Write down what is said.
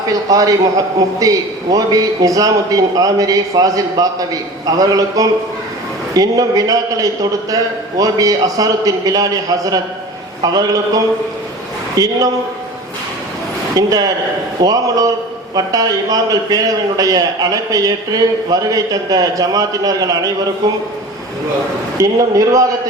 காரி முஃப்தி ஓபி நிசாமுத்தீன் ஆமிரி ஃபாசில் பாக்கவி அவர்களுக்கும், இன்னும் வினாக்களை தொடுத்த ஓபி அசாருத்தீன் பிலாலி ஹசரத் அவர்களுக்கும், இன்னும் இந்த ஓமலூர் வட்டார இமாம்கள் பேரவையினுடைய அழைப்பை ஏற்று வருகை தந்த ஜமாத்தினர்கள் அனைவருக்கும், இன்னும் நிர்வாகத்தை